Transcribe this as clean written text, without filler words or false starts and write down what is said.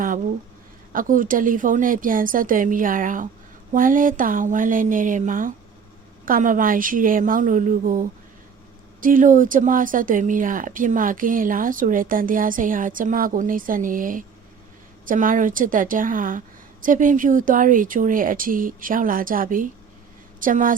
ပါဘူး။အခုတယ်လီဖုန်းနဲ့ပြန်ဆက်သွယ်မိတာတော့ဝမ်းလဲတောင်ဝမ်းလဲနေတယ်မောင်။ကာမပိုင်ရှိတဲ့မောင်လိုလူကိုဒီလိုကျမဆက်သွယ်မိတာအပြစ်မကင်းရဲ့လားဆိုတဲ့တန်တရားစိတ်ဟာကျမကိုနှိပ်စက်နေတယ်။ကျမတို့ချစ်တဲ့တန်းဟာသပင်ဖြူသွားတွေကျိုးတဲ့အထိရောက်လာကြပြီ။ကျမ